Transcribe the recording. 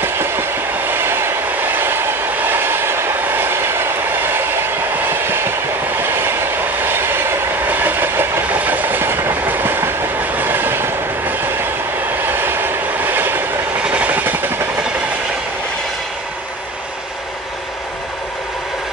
(no speech)